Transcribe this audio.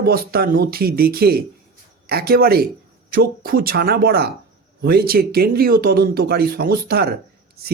বস্তা নথি দেখে একেবারে চক্ষু ছানা বড়া হয়েছে কেন্দ্রীয় তদন্তকারী সংস্থার।